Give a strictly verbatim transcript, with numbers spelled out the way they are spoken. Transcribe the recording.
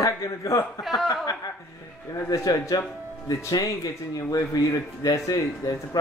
Not gonna go. Go. You know, that's your jump. The chain gets in your way for you to. That's it. That's the problem.